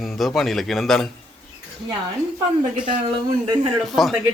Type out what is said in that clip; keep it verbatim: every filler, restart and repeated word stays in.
എന്തോ പണിയിലൊക്കെയാണ്. എന്താണ്? ഞാൻ പന്തം കിട്ടാനുള്ള മുണ്ട്, ഞാനിവിടെ പന്തം.